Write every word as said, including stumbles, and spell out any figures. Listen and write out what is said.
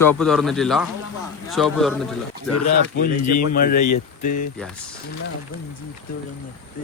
Shop തുറന്നിട്ടില്ല, shop തുറന്നിട്ടില്ല. ചിറാപുഞ്ചി മഴയത്ത്. യെസ്.